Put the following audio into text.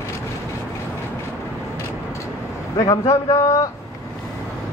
네, 감사합니다.